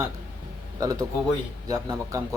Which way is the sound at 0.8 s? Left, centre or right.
Centre.